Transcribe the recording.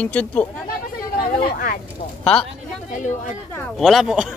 Chud po. Saluad po. Ha? Saluad po. Wala po.